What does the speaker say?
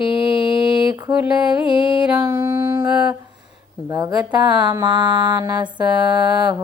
खुलवी रंग बघता मानस.